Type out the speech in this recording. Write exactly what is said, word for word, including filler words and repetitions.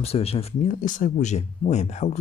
خمسة وعشرين في المية يصايبوا j'aime. المهم حاولوا.